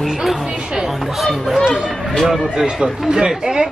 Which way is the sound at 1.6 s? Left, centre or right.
Centre.